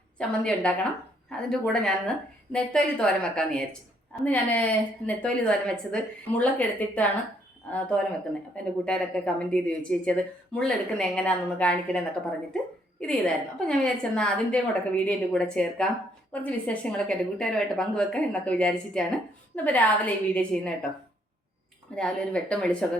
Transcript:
ചമ്മന്തി ഉണ്ടാക്കണം. അതിന്റെ കൂടെ ഞാനിന്ന് നെത്തോലി തോരൻ വെക്കാമെന്ന് വിചാരിച്ചു. അന്ന് ഞാൻ നെത്തോലി തോരൻ വെച്ചത് മുള്ളൊക്കെ എടുത്തിട്ടാണ് തോരൻ വെക്കുന്നത്. അപ്പോൾ എന്റെ കൂട്ടുകാരൊക്കെ കമൻറ്റ് ചെയ്ത് ചോദിച്ചു, ചേച്ചി അത് മുള്ളെടുക്കുന്നത് എങ്ങനെയാണെന്നൊന്ന് കാണിക്കണേന്നൊക്കെ പറഞ്ഞിട്ട് ഇത് ചെയ്തായിരുന്നു. അപ്പോൾ ഞാൻ വിചാരിച്ചെന്നാൽ അതിന്റെയും കൂടെയൊക്കെ വീഡിയോന്റെ കൂടെ ചേർക്കാം, കുറച്ച് വിശേഷങ്ങളൊക്കെ എന്റെ കൂട്ടുകാരുമായിട്ട് പങ്കുവെക്കാം എന്നൊക്കെ വിചാരിച്ചിട്ടാണ് ഇന്നിപ്പോൾ രാവിലെ ഈ വീഡിയോ ചെയ്യുന്നത് കേട്ടോ. രാവിലെ ഒരു വെട്ടം വെളിച്ചമൊക്കെ.